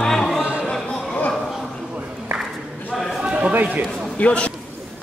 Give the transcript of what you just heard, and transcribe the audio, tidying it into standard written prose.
Podejdzie. I od...